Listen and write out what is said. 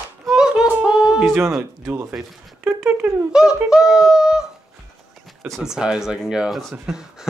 He's doing the Duel of Fates. That's as high as I can go.